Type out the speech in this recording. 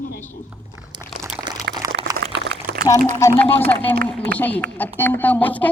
महाराष्ट्र. छान. अण्णाभाऊ साठेंविषयी अत्यंत मोजक्या.